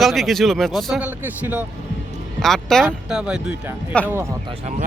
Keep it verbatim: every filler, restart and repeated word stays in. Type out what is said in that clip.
কালকে কি ছিল ম্যাচ? গতকালকে ছিল আটটা আটটা বাই দুইটা, এটাও হতাশ আমরা।